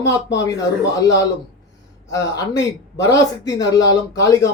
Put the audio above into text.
பரமாத்மாவின் அருளாலும் அன்னை பராசக்தியின் அருளாலும் காளிகா.